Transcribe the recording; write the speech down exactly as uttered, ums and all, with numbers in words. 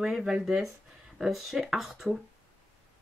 Valdez euh, chez Arthaud.